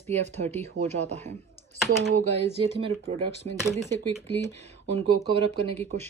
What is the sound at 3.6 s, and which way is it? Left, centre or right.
Speech, centre.